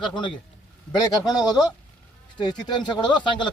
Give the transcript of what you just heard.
ಕರ್ಕೊಂಡೋಗಿ ಬೆಳಗ್ಗೆ ಕರ್ಕೊಂಡು ಹೋಗೋದು, ಚಿತ್ರಹಿಂಸೆ ಕೊಡೋದು, ಸಾಯಂಕಾಲ.